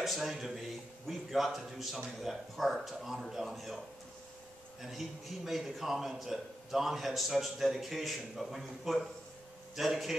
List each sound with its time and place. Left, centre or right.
0.0 s a man's voice: centre
4.8 s a man's voice: centre